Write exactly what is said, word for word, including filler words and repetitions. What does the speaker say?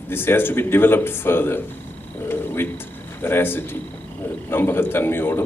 This has to be developed further uh, with veracity, நம்பகத்தன்மையோடும்.